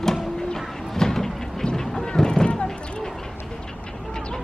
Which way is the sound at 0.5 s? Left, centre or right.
Centre.